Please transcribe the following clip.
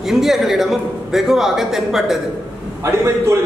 இந்தியர்களிடமும் வெகுவாக தென்பட்டது. அடிமை தொழில்.